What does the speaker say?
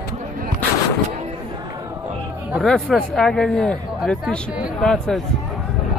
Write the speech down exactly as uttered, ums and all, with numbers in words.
Breathless Agony две тысячи пятнадцать.